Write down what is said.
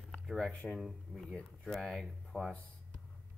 Direction, we get drag plus